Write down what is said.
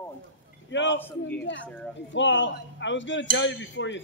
You know, Awesome game, Sarah. Paul, I was going to tell you before you.